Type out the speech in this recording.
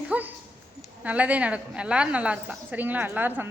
நல்லதே நடக்கும். எல்லோரும் நல்லா இருக்கலாம், சரிங்களா? எல்லோரும்.